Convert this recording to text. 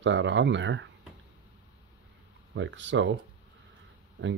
That on there, like so, and